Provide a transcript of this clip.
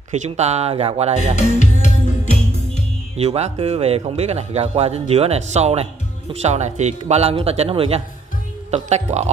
Khi chúng ta gạt qua đây nha, nhiều bác cứ về không biết cái này, gạt qua trên giữa này, sau này, lúc sau này thì ba lăng chúng ta chỉnh không được nha. Tắt của.